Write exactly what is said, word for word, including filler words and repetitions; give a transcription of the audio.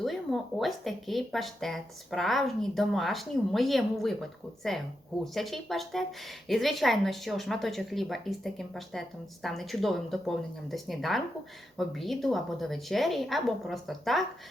Готуємо ось такий паштет, справжній, домашній, в моєму випадку це гусячий паштет. І, звичайно, що шматочок хліба із таким паштетом стане чудовим доповненням до сніданку, обіду або до вечері, або просто так.